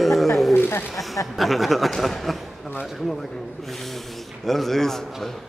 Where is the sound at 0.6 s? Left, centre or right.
Left.